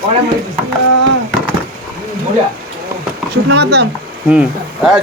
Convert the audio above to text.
শুকনো মারতাম। হুম।